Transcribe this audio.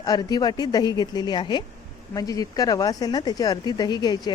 अर्धी वाटी दही घेतलेली आहे, म्हणजे जितका रवा असेल ना त्याची अर्धी दही घ्यायची.